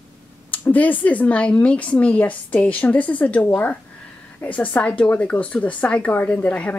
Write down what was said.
This is my mixed media station. This is a door. It's a side door that goes to the side garden that I haven't